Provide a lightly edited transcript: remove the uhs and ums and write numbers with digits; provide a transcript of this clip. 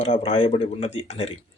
వ్రాయబడి ఉన్నది అనిరి.